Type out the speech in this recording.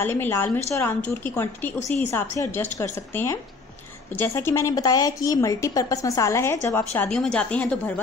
में लाल मिर्च और आमचूर की क्वांटिटी उसी हिसाब से एडजस्ट कर सकते हैं। तो जैसा कि मैंने बताया कि ये मल्टीपर्पज़ मसाला है, जब आप शादियों में जाते हैं तो भरवा।